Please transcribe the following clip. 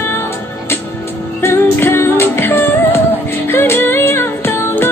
Wngkha, wngkha hwnwi ang tongo.